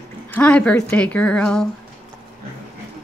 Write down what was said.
Hi, birthday girl.